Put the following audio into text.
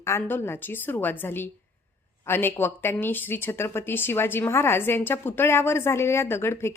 आंदोलनाची सुरुवात झाली. अनेक वक्त्यांनी श्री छत्रपती शिवाजी महाराज यांच्या पुतळ्यावर झालेल्या दगडफेकी.